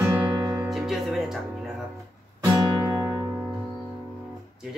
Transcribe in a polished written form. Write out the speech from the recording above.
G major 7 จะจับอย่างนี้นะครับ G